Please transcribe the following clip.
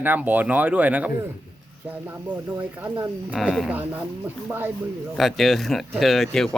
น้ำบ่อน้อยด้วยนะครับ ใช่น้ำบ่อน้อยกันนั้นไม่กันนั้นมันไม่มือหรอก ถ้าเจอ